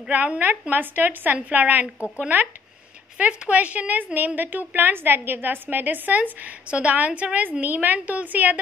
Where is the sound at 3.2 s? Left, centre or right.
Right.